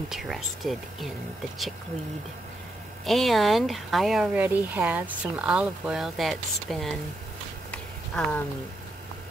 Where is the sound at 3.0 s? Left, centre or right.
Centre.